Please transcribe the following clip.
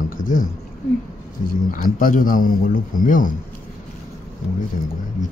않거든. 응. 지금 안 빠져나오는 걸로 보면 오래된 거야.